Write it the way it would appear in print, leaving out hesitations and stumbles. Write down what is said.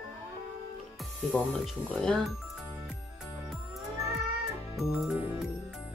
이거 엄마 준 거야?